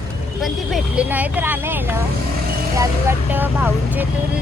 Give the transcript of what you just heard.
पण ती भेटली नाही. तर आम्ही आहे ना यावी वाटतं भाऊंच्या इथून.